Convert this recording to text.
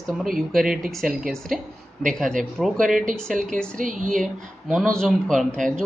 ତୁମର eukaryotic cell କେସ୍ରେ ଦେଖାଯାଏ। ପ୍ରୋକାରିଓଟିକ୍ ସେଲ୍ କେସ୍ରେ ଇଏ ମୋନୋଜୋମ୍ ଫର୍ମ ଥାଏ। ଯେଉଁ।